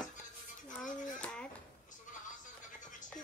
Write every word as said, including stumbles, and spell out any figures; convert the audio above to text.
Now we will add.